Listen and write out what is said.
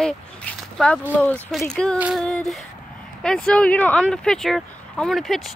Five Below is pretty good. And so, you know, I'm the pitcher. I'm going to pitch.